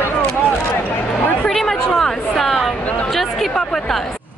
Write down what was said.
We're pretty much lost, so just keep up with us.